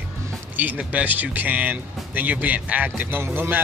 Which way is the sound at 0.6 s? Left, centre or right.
Right.